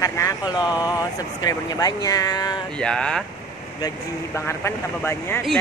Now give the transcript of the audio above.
Karena kalau subscribernya banyak, iya, gaji Bang Arpan tambah banyak.